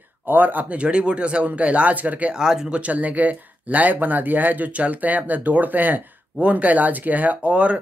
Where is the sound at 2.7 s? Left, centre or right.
Right.